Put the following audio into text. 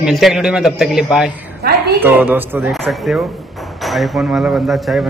मिलते हैं अगले वीडियो में, तब तक के लिए बाय। तो दोस्तों देख सकते हो आईफोन वाला बंदा चाय।